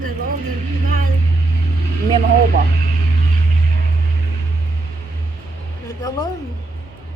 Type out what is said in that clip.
เมียมาโฮบ่ เดี๋ยวมึง